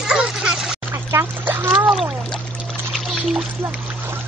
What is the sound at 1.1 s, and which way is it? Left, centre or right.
Splash, right.